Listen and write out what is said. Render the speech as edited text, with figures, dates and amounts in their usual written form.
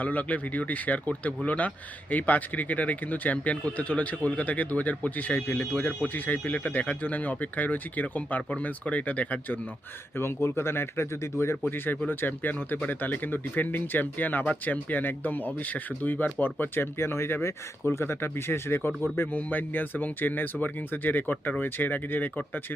ভালো লাগলে ভিডিওটি শেয়ার করতে ভুলো না। এই 5 ক্রিকেটারে কিন্তু চ্যাম্পিয়ন করতে চলেছে কলকাতাকে 2025 আইপিএলে। 2025 আইপিএলটা দেখার জন্য আমি অপেক্ষায় রয়েছি, কীরকম পারফরমেন্স করে এটা দেখার জন্য। এবং কলকাতা নাইট রাইডার্স যদি 2025 আইপিএলও চ্যাম্পিয়ন হতে পারে, তাহলে কিন্তু ডিফেন্ডিং চ্যাম্পিয়ন আবার চ্যাম্পিয়ন, একদম অবিশ্বাস্য, দুইবার পরপর চ্যাম্পিয়ন হয়ে যাবে। কলকাতাটা বিশেষ রেকর্ড করবে। মুম্বাই ইন্ডিয়ান্স এবং চেন্নাই সুপার কিংসের যে রেকর্ডটা রয়েছে, এর আগে যে রেকর্ডটা ছিল।